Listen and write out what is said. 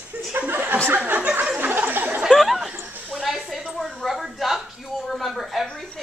When I say the word rubber duck, you will remember everything.